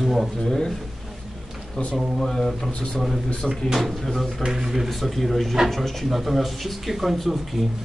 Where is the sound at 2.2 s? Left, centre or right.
Centre.